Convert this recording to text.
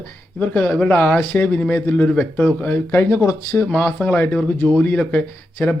ഇവർക്ക് ഇവരുടെ ആശയവിനിമയത്തിലൊരു വ്യക്തത, കഴിഞ്ഞ കുറച്ച് മാസങ്ങളായിട്ട് ഇവർക്ക് ജോലിയിലൊക്കെ ചില